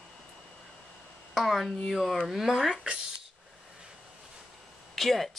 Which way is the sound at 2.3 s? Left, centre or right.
Centre.